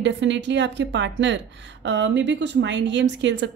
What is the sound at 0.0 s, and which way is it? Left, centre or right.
A woman's voice, right.